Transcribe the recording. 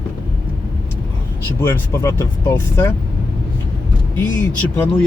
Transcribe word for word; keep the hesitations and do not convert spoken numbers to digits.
Czy byłem z powrotem w Polsce i czy planuję.